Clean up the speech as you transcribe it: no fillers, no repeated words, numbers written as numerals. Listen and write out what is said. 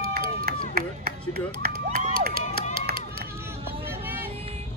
She good. She good.